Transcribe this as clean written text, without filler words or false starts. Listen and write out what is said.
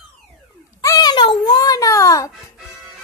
And a 1-up!